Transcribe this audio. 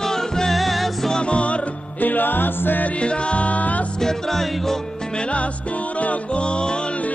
De su amor y las heridas que traigo me las curo con.